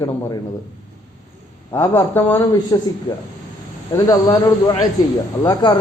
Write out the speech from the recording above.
പറയണത്. ആ വർത്തമാനം വിശ്വസിക്കുക, എന്നിട്ട് അള്ളാഹിനോട് ദുആ ചെയ്യുക. അള്ളാഹ്ക്ക്.